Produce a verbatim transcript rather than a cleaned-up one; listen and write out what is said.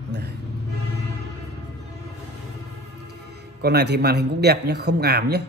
Này. Con này thì màn hình cũng đẹp nhé, không ảm nhé.